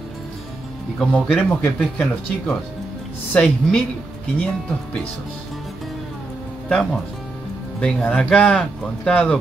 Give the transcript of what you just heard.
Y como queremos que pesquen los chicos, 6.500 pesos. ¿Estamos? Vengan acá, contado,